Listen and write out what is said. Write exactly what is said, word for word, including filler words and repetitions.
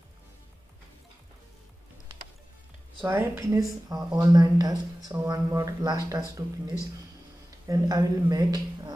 So I have finished uh, all nine tasks. So one more last task to finish, and I will make uh,